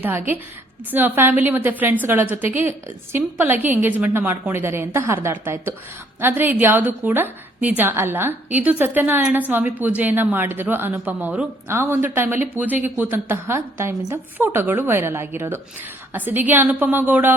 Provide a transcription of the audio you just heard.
ಹಾಗೆ ಫ್ಯಾಮಿಲಿ ಮತ್ತೆ ಫ್ರೆಂಡ್ಸ್ ಗಳ ಜೊತೆಗೆ ಸಿಂಪಲ್ ಆಗಿ ಎಂಗೇಜ್ಮೆಂಟ್ ನ ಮಾಡ್ಕೊಂಡಿದ್ದಾರೆ ಅಂತ ಹರಿದಾಡ್ತಾ ಇತ್ತು. ಆದ್ರೆ ಇದ್ಯಾವುದು ಕೂಡ ನಿಜ ಅಲ್ಲ. ಇದು ಸತ್ಯನಾರಾಯಣ ಸ್ವಾಮಿ ಪೂಜೆಯನ್ನ ಮಾಡಿದರು ಅನುಪಮ ಅವರು. ಆ ಒಂದು ಟೈಮಲ್ಲಿ ಪೂಜೆಗೆ ಕೂತಂತಹ ಟೈಮಿಂದ ಫೋಟೋಗಳು ವೈರಲ್ ಆಗಿರೋದು. ಅಸಲಿಗೆ ಅನುಪಮ ಗೌಡ.